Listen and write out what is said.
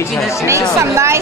Make some nice.